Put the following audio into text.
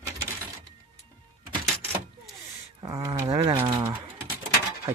あー、ダメだな。はい。